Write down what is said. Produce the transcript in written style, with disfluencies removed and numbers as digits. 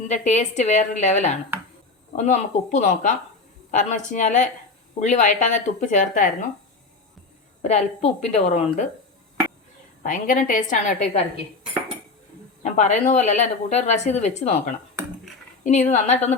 ഇതിന്റെ ടേസ്റ്റ് വേറൊരു ലെവലാണ്. ഒന്ന് നമുക്ക് ഉപ്പ് നോക്കാം. കാരണം വെച്ച് കഴിഞ്ഞാൽ ഉള്ളി വഴറ്റാൻ നേരത്ത് ഉപ്പ് ചേർത്തായിരുന്നു. ഒരല്പം ഉപ്പിന്റെ കുറവുണ്ട്. ഭയങ്കര ടേസ്റ്റാണ് കേട്ടോ ഈ കറിക്ക്. ഞാൻ പറയുന്ന പോലെയല്ല, എന്റെ കൂട്ടുകാർ പ്രാവശ്യം ഇത് വെച്ച് നോക്കണം. ഇനി ഇത് നന്നായിട്ടൊന്ന്